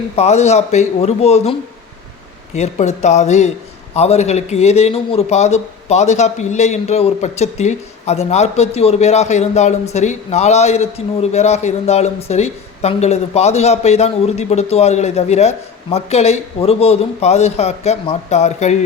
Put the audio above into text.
பாதுகாப்பை ஒருபோதும் ஏற்படுத்தாது. அவர்களுக்கு ஏதேனும் ஒரு பாதுகாப்பு இல்லை என்ற ஒரு பட்சத்தில் அது 41 பேராக இருந்தாலும் சரி, 4100 பேராக இருந்தாலும் சரி, தங்களது பாதுகாப்பை தான் உறுதிப்படுத்துவார்களே தவிர மக்களை ஒருபோதும் பாதுகாக்க மாட்டார்கள்.